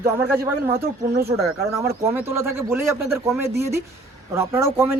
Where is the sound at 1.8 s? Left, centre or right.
Centre.